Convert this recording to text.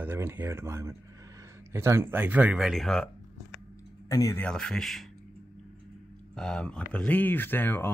They're in here at the moment. They very rarely hurt any of the other fish. I believe there